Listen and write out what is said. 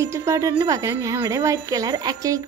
glitter പൗഡറിന് പകരം ഞാൻ ഇവിടെ white colour acrylic